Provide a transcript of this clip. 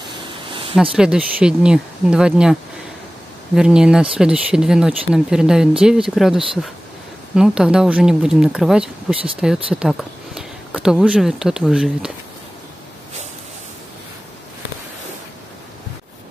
На следующие дни, 2 дня, вернее, на следующие 2 ночи нам передают 9 градусов. Ну, тогда уже не будем накрывать, пусть остается так. Кто выживет, тот выживет.